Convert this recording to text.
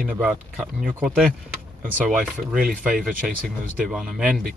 About Katunyokote, and so I really favor chasing those Debana men.